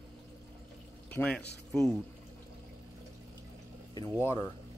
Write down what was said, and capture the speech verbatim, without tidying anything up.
Plants, food, and water.